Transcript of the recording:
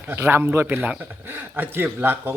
รำด้วยเป็นหลัก อาชีพหลักของ